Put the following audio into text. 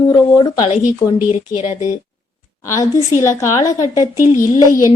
உறவோடு பழகிக் கொண்டிருக்கிறது. அது சில காலகட்டத்தில் இல்லை.